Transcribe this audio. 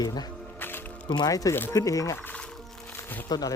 นะ คือไม้ส่วนใหญ่มันขึ้นเองอะนะครับต้นอะไร